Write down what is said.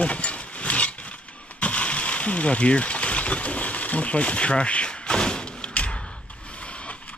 What we got here? Looks like the trash.